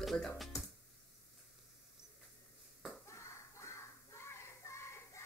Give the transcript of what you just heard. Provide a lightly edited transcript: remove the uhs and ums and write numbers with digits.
Let go.